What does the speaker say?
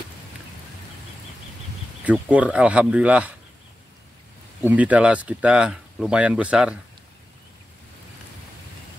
Syukur alhamdulillah, umbi talas kita lumayan besar.